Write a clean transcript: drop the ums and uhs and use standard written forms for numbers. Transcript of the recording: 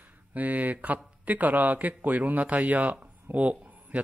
買ってから結構いろんなタイヤをやっ